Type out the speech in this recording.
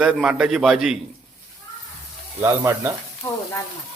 माटाची भाजी, लाल माठ ना? हो, लाल माठ.